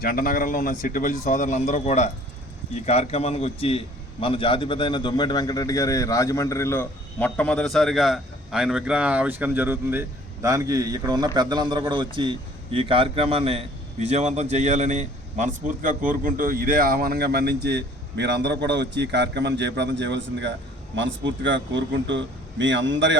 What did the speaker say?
జంట నగరంలో ఉన్న శెట్టిబలిజ సోదరులందరూ కూడా ఈ కార్యక్రమానికి వచ్చి మన జాతిపిత అయిన దొమ్మేటి వెంకటరెడ్డి గారి రాజమండ్రిలో మొట్టమొదటిసారిగా ఆయన విగ్రహ ఆవిష్కరణ జరుగుతుంది. దానికి ఇక్కడ ఉన్న పెద్దలందరూ కూడా వచ్చి ఈ కార్యక్రమాన్ని విజయవంతం చేయాలని మనస్ఫూర్తిగా కోరుకుంటూ, ఇదే ఆహ్వానంగా మన్నించి మీరందరూ కూడా వచ్చి ఈ కార్యక్రమాన్ని జయప్రదం చేయవలసిందిగా మనస్ఫూర్తిగా కోరుకుంటూ మీ అందరి.